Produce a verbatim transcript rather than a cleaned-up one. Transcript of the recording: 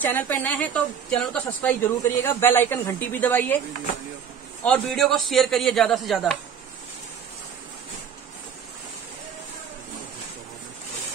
Channel पर नए हैं तो चैनल को सब्सक्राइब जरूर करिएगा, बेल आइकन घंटी भी दबाइए और वीडियो को शेयर करिए ज्यादा से ज्यादा।